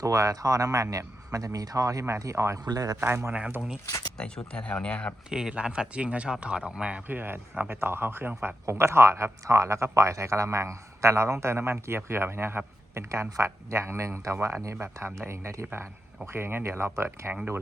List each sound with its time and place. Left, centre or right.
0.0 s speech: right
2.0 s speech: right
2.6 s a man's voice: right
3.0 s speech: right
4.2 s speech: centre
5.3 s speech: centre
7.1 s speech: right
8.6 s speech: right